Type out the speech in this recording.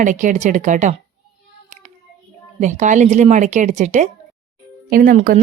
മടക്കി അടിച്ചെടുക്കാം കേട്ടോ. 1/4 ഇഞ്ചിൽ മടക്കി അടിച്ചിട്ട് ഇനി നമുക്കൊന്ന്